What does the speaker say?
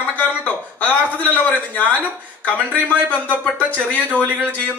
കാരണക്കാരൻ കേട്ടോ, അത് അർത്ഥത്തിലല്ല പറയുന്നത്. ഞാനും കമന്ററിയുമായി ബന്ധപ്പെട്ട ചെറിയ ജോലികൾ ചെയ്യുന്ന.